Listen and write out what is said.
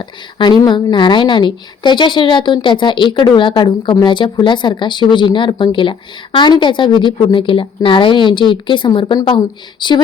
आणि मग नारायणाने त्याच्या शरीरातून त्याचा एक डोळा काढून कमळाच्या फुलासारखा शिवजींना अर्पण केला आणि त्याचा विधी पूर्ण केला. नारायण यांचे इतके समर्पण पाहून शिव.